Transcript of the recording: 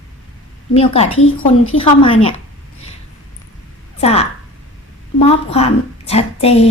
มีโอกาสที่คนที่เข้ามาเนี่ย จะ มอบความชัดเจ